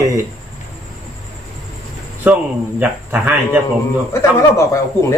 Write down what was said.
ส่งอยากถ้าให้แต่ผมอยู่ เอ้ยแต่ว่าเราบอกไปเอากุ้ง